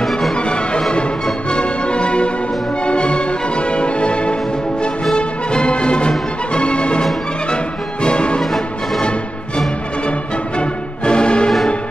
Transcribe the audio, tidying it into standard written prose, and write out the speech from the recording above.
(no speech)